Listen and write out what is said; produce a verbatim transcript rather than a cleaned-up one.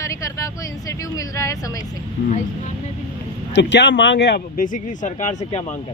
कार्यकर्ता को इंसेंटिव मिल रहा है समय से। तो क्या मांग है अब बेसिकली सरकार से क्या मांग कर?